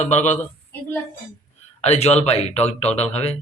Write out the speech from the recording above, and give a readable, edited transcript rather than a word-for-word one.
বার করো তো। এগুলো কি? আরে জলপাই, টক টক ডাল খাবে?